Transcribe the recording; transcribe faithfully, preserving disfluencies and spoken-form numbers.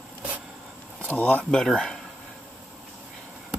It's a lot better.